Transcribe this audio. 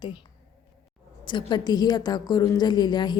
चपातीही आता करून झालेली आहे.